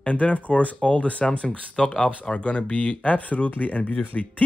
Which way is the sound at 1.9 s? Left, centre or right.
Left.